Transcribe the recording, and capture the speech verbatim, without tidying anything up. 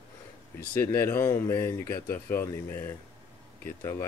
If you're sitting at home, man, you got that felony, man. Get that license.